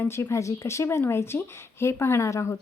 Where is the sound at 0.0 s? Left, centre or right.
Left.